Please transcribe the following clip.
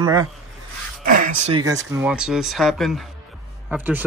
Camera so you guys can watch this happen. After